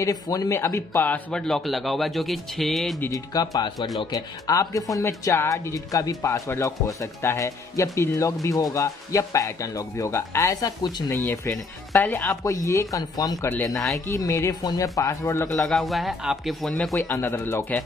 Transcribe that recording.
मेरे फ़ोन में अभी पासवर्ड लॉक लगा हुआ है जो कि 6 डिजिट का पासवर्ड लॉक है। आपके फ़ोन में 4 डिजिट का भी पासवर्ड लॉक हो सकता है, या पिन लॉक भी होगा या पैटर्न लॉक भी होगा, ऐसा कुछ नहीं है फ्रेंड। पहले आपको ये कंफर्म कर लेना है कि मेरे फ़ोन में पासवर्ड लॉक लगा हुआ है, आपके फ़ोन में कोई अनदर लॉक है।